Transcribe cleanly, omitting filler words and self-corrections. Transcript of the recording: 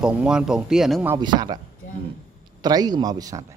ពងមាន់ពងទាអាហ្នឹងមកពីសត្វត្រីក៏មកពីសត្វដែរ។